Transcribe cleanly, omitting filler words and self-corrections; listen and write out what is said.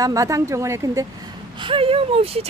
마당 정원에 근데 하염없이.